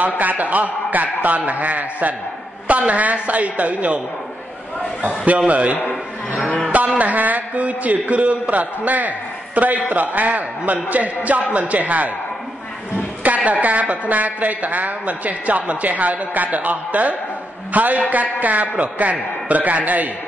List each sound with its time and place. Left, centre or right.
0.0 s a woman's voice: right
5.5 s a woman's voice: right
13.2 s a woman's voice: right